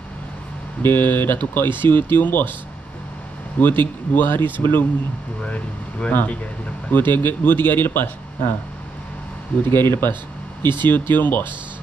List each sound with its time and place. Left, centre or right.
0.8 s speech: left
3.5 s speech: left
5.5 s speech: left
6.9 s speech: left
9.7 s speech: left
10.6 s speech: left